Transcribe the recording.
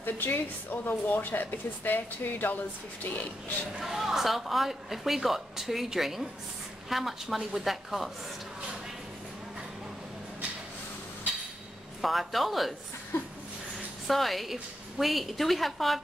The juice or the water, because they're $2.50 each. So if we got two drinks, how much money would that cost? $5. So do we have $5?